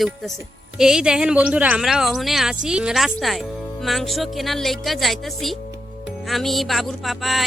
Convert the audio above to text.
উঠতেছে। এই দেখেন বন্ধুরা, আমরা অহনে আছি রাস্তায়, মাংস কেনার লেগা যাইতাছি। আমি, বাবুর পাপা।